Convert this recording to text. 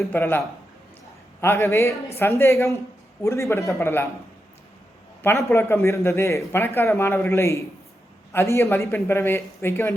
பெறலாம். ஆகவே சந்தேகம் உறுதிப்படுத்தப்படலாம். பணப்புழக்கம் இருந்தது. பணக்கார மாணவர்களை அதிக மதிப்பெண் பெற வைக்க வேண்டும்.